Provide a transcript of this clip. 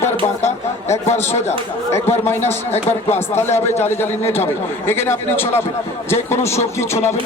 একবার বাঁকা, একবার সোজা, একবার মাইনাস, একবার প্লাস, তাহলে হবে জালি জালি নেট হবে। এখানে আপনি ছোলাবেন, যে কোনো সবজি ছোলাবেন।